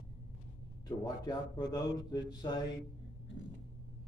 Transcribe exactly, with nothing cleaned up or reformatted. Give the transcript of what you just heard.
To watch out for those that say,